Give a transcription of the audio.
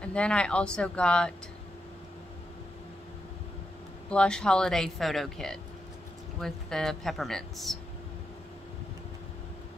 And then I also got Blush Holiday Photo Kit with the peppermints.